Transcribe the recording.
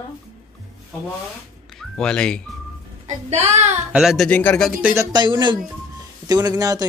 Walay. Adda! Ala, adda dyan karga. Ito'y tatay uneg. Ito uneg na to.